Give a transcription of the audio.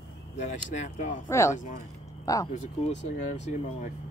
That I snapped off. Really? His line. Wow. It was the coolest thing I ever seen in my life.